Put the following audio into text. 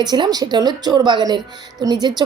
ছিলাম সেটা হলো চোরবাগানের। তো নিজের চোখ।